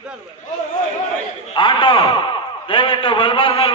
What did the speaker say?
Auto ದಯವಿಟ್ಟು ಬಲ್ಬಾರ್ದಲ್ಲಿ.